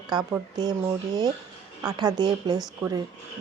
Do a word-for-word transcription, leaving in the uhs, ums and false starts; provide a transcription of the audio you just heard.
কাপড় দিয়ে মুড়িয়ে আঠা দিয়ে প্লেস করে।